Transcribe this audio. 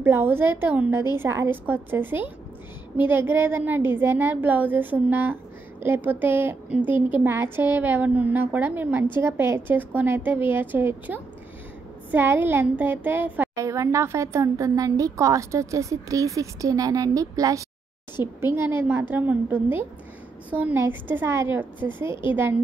Blouse అయితే ఉండదు ఈ శారీస్కి వచ్చేసి. మీ దగ్గర ఏదన్నా డిజైనర్ బ్లౌజెస్ ఉన్నా లేకపోతే దీనికి మ్యాచ్ అయ్యేవి ఏమైనా ఉన్నా కూడా మీరు మంచిగా పేర్ చేసుకొని అయితే వియర్ చేయొచ్చు. శారీ లెంత్ అయితే 5.5 అయితే ఉంటుందండి. కాస్ట్ వచ్చేసి 369 అండి, ప్లస్ షిప్పింగ్ అనేది మాత్రం ఉంటుంది. సో నెక్స్ట్ శారీ వచ్చేసి ఇదండి.